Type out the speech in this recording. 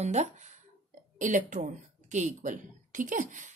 On the electron के equal, ठीक है।